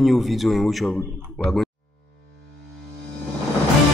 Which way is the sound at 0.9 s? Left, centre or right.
Centre.